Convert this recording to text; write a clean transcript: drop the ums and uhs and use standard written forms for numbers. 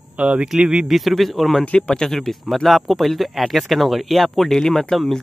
Weekly 20 rupees और monthly 50 rupees. मतलब आपको पहले तो ऐड कैश करना होगा, ये आपको डेली मतलब।